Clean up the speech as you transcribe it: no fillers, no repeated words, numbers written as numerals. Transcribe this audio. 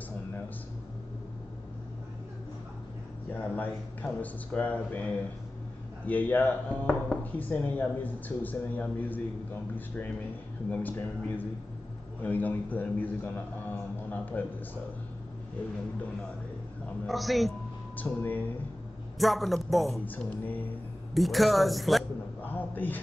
Something else. Y'all like, comment, subscribe, and yeah, y'all keep sending y'all music too. Sending y'all music. We're gonna be streaming. We're gonna be streaming music, and we're gonna be putting music on our playlist. So yeah, we're gonna be doing all that. I'm I've seen tune in. Dropping the ball. Keep tuning in. Because I don't think.